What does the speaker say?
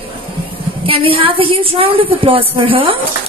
Can we have a huge round of applause for her?